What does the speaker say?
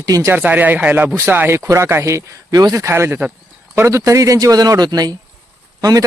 3-4 चारे आहे खायला, भुसा आहे, खुराक आहे, व्यवस्थित खायला देतात, परंतु तरी त्यांची वजन वाढ होत नाही. मग.